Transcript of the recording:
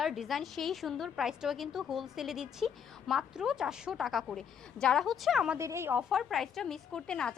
Design সেই সুন্দর, প্রাইসটাও কিন্তু হোলসেলে দিচ্ছি মাত্র 400 টাকা করে। যারা হচ্ছে আমাদের এই অফার প্রাইসটা মিস করতে না।